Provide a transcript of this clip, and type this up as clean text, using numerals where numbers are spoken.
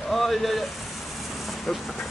Ai, ai, ai.